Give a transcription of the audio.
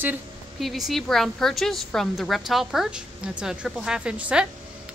PVC brown perches from the Reptile Perch. It's a triple half inch set.